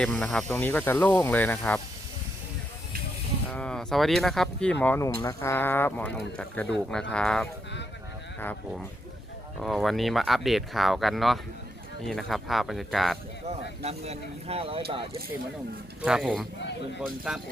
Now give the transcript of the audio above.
ต็มนะครับ ตรงนี้ก็จะโล่งเลยนะครับ สวัสดีนะครับพี่หมอหนุ่มนะครับ หมอหนุ่มจัดกระดูกนะครับ ครับผม ก็วันนี้มาอัปเดตข่าวกันเนาะ นี่นะครับ ภาพบรรยากาศ ก็นำเงิน 500 บาท FC หมอหนุ่ม ครับผม ลุงพลสร้าง